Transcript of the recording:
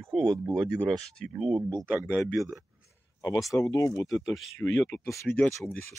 Холод был один раз штиль, ну он был так до обеда. А в основном вот это все. Я тут насвинячил, мне сейчас.